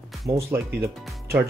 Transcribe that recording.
Most likely the charger.